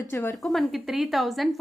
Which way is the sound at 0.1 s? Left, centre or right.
Left.